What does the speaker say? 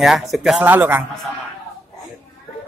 Ya, sukses selalu Kang. Sama-sama.